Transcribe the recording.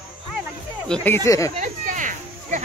লাগিছে।